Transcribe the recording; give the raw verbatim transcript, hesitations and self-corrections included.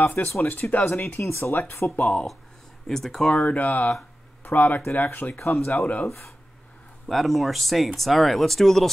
Off this one is two thousand eighteen Select Football is the card uh, product that actually comes out of. Lattimore Saints. All right, let's do a little